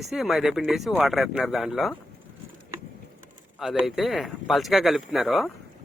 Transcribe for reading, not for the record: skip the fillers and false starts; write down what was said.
మైదా పిండి వేసి వాటర్ వేస్తున్నారు దాంట్లో. అదైతే పలచగా కలుపుతున్నారు.